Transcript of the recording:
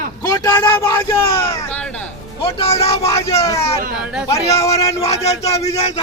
खोटाडा Mahajan, खोटाडा Mahajan, पर्यावरणवाद्यांचा Vijay.